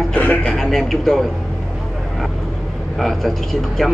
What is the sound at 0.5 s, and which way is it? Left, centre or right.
Speech, centre.